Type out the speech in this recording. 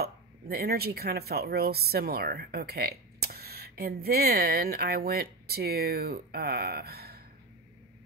The energy kind of felt real similar. Okay. And then I went to